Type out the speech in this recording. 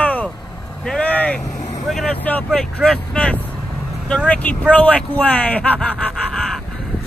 Today, we're gonna celebrate Christmas the Ricky Berwick way.